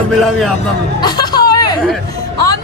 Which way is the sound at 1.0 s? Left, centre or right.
Centre.